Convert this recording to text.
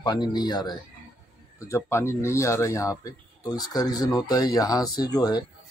पानी नहीं आ रहा है। तो जब पानी नहीं आ रहा है यहाँ पे, तो इसका रीज़न होता है यहाँ से जो है।